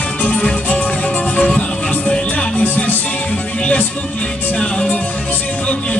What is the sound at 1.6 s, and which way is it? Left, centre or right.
Music, left.